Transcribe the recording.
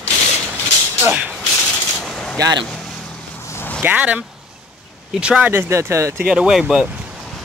Got him. Got him. He tried to get away, but.